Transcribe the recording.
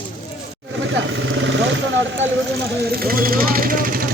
50, 1448 રૂપિયામાં ભાઈ.